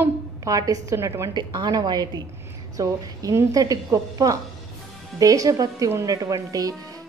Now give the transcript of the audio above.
పాటిస్తున్నటువంటి ఆనవాయితీ. సో ఇంతటి గొప్ప దేశభక్తి ఉన్నటువంటి